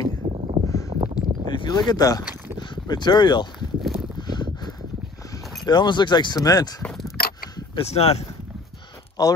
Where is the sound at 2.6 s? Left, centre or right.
Left.